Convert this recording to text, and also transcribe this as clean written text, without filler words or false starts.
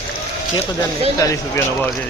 1041 રૂપિયાનો ભાવ છે.